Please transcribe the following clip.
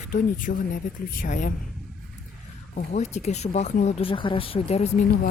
Ніхто нічого не виключає. Ого, тільки що бахнуло дуже хорошо, йде розмінування.